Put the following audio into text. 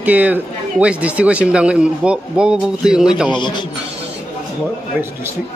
Ke West district o simdang bo twi wngwi tongo bo. West district.